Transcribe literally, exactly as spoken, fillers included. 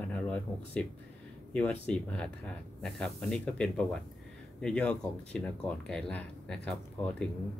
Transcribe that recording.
พันห้าร้อยหกสิบ ที่วัดศรีมหาธาตุนะครับ อันนี้ก็เป็นประวัติย่อๆของชินกรไกรลาศนะครับ พอถึง